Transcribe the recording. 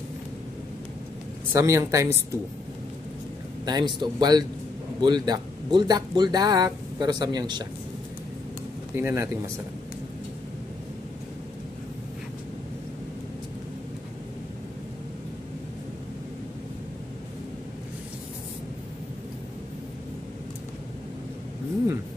Samyang times 2. Times 2. Buldak. Buldak, buldak. Pero samyang siya. Tingnan natin masarap.